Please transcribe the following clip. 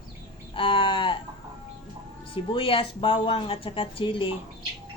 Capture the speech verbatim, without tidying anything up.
Ah, sibuyas, bawang at saka chili.